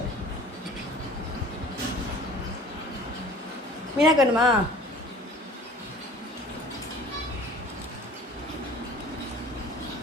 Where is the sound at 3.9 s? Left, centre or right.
Centre.